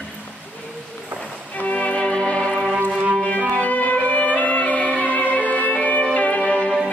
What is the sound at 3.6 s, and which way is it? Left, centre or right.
Violin, left.